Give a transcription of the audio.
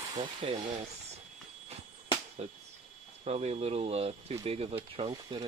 Okay, nice. So it's probably a little too big of a trunk that